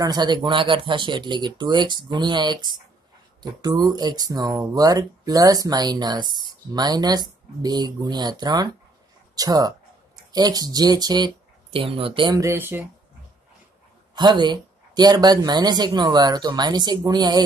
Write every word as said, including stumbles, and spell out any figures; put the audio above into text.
ત્રણ સાથે ગુણાકાર થશે, એટલે કે ટુ એક્સ ગુણ્યા એક્સ, તો ટુ એક્સનો વર્ગ plus minus minus બે ગુણ્યા ત્રણ છ, એક્સ જે છે તેમનો તેમ રહેશે. હવે ત્યારબાદ માઇનસ એકનો વારો, તો માઇનસ એક ગુણ્યા.